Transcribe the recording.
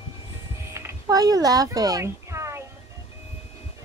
Why are you laughing?